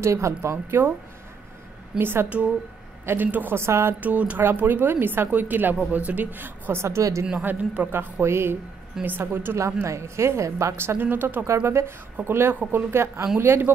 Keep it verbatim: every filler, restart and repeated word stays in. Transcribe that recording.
ভাল পাওঁ। কিয়? মিছাটো এদিনতো সঁচাটো ধৰা পৰিবই, মিছা কৈ কি লাভ হ'ব? যদি সঁচাটো এদিন নহয় এদিন প্ৰকাশ হয়েই, মিছা কৈতো লাভ নাই। সেয়েহে বাক স্বাধীনতা থকাৰ বাবে সকলোৱে সকলোকে আঙুলিয়াই দিব।